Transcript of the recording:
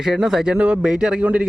ചേട്ടനും സൈച്ചേട്ടനും ഇപ്പോൾ ബെയ്റ്റ് ഇറക്കിക്കൊണ്ടിരിക്കും.